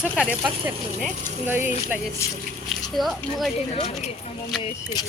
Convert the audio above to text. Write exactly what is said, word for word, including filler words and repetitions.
So కరివేపాకు చెట్లు ఉన్నాయి. ఇంకో ఇంట్లో చేస్తాం. ఇగో ముంగటి. అమ్మమ్మ చేసేది.